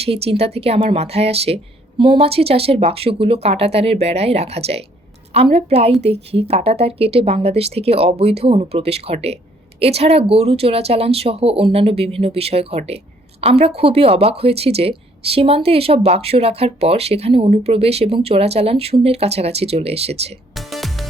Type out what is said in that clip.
সেই চিন্তা থেকে আমার মাথায় আসে, মৌমাছি চাষের বাক্সগুলো কাঁটাতারের বেড়ায় রাখা যায়। আমরা প্রায়ই দেখি কাঁটাতার কেটে বাংলাদেশ থেকে অবৈধ অনুপ্রবেশ ঘটে। এছাড়া গরু চোরাচালান সহ অন্যান্য বিভিন্ন বিষয় ঘটে। আমরা খুবই অবাক হয়েছি যে সীমান্তে এসব বাক্স রাখার পর সেখানে অনুপ্রবেশ এবং চোরাচালান শূন্যের কাছাকাছি চলে এসেছে।